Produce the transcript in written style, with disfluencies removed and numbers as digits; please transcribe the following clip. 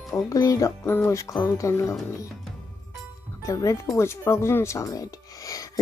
Ugly Duckling was cold and lonely. The river was frozen solid.